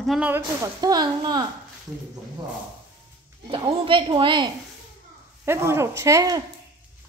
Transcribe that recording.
Nó nói với cô có thương mà. Cháu bé thôi. Bé cô sổ xe.